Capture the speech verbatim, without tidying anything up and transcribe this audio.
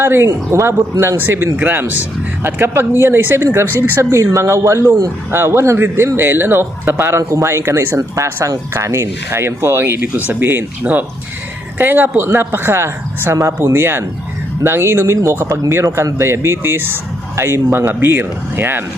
Maaaring umabot ng seven grams. At kapag yan ay seven grams, ibig sabihin mga walong uh, one hundred milliliters, ano, na parang kumain ka ng isang tasang kanin. Ayan po ang ibig kong sabihin, no? Kaya nga po, napakasama po niyan na ang inumin mo kapag meron kang diabetes ay mga beer. Ayan.